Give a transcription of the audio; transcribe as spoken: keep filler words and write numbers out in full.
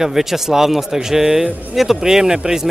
Väčšia slávnosť, takže je to príjemné prísť.